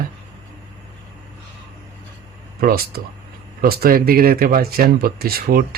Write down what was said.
প্রস্থ। প্রস্থ একদিকে দেখতে পাচ্ছেন 32 ফুট।